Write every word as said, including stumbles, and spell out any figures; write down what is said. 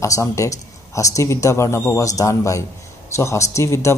Assam text Hasti Vidyavarnava was done by. So Hasti Vidya.